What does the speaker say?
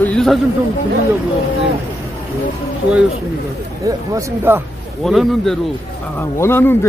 인사 좀 드리려고요. 예. 예, 수고하셨습니다. 예, 고맙습니다. 원하는 대로, 원하는 대로.